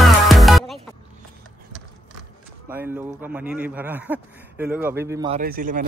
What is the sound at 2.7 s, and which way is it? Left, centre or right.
Speech, centre.